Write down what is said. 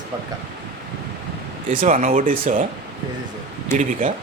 పక్క. వేసావా అన్న ఓటు వేసావా? వేసేసారు. టీడీపీకా?